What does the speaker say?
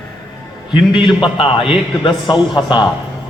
ഹിന്ദിയിലും 10, ഏക് ദസ് സൗ ഹസാർ.